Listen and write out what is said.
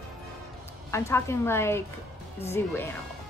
I'm talking like zoo animal.